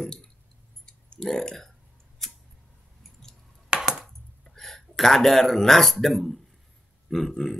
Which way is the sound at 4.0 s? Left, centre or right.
Centre.